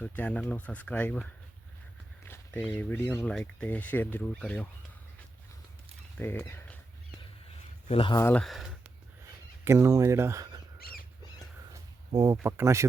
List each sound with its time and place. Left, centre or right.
0.0 s speech: centre
6.1 s speech: centre
7.9 s speech: left; by 8.6 s centre
9.6 s speech: centre
10.8 s squawk: left
11.7 s a sound: centre
12.4 s speech: centre